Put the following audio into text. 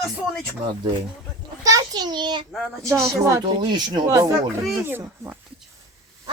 Сонечко. На день. Так чи ні? На Да, То хватить. лишнього Хватить. доволі. Вже все, хватить.